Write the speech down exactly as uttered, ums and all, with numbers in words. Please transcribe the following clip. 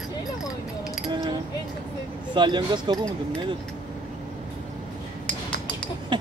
Şeyle mi oynuyorlar? Hı. En çok sevdikleri. Salyangoz kabuğu mudur nedir?